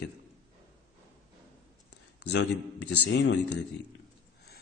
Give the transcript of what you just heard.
كده. الزاوية دي ب90 ودي 30.